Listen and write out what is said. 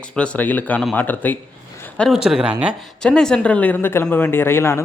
Express ரயிலுக்கான மாற்றத்தை அறிவிச்சிருக்கிறாங்க. சென்னை சென்ட்ரலில் இருந்து கிளம்ப வேண்டிய ரயிலானது.